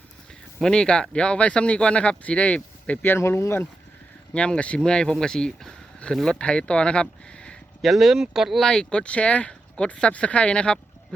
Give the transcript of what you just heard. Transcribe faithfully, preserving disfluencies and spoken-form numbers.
เมื่อนี้ก็เดี๋ยวเอาไว้ซ้ำนี้ก่อนนะครับสิได้ไปเปลี่ยนพอลุงกัน ย่ำกับสิเมื่อยผมกับสิขึ้นรถไถต่อนะครับ อย่าลืมกดไลค์กดแชร์ กด subscribe นะครับ